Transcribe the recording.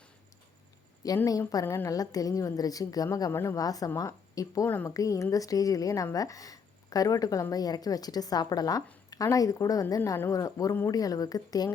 எண்ணெயும் பாருங்கள் நல்லா தெளிஞ்சு வந்துருச்சு, கம கமன்னு வாசமாக. இப்போது நமக்கு இந்த ஸ்டேஜிலேயே நம்ம கருவாட்டு குழம்பை இறக்கி வச்சுட்டு சாப்பிடலாம். ஆனால் இது கூட வந்து நான் ஒரு மூடி அளவுக்கு தேங்காய்.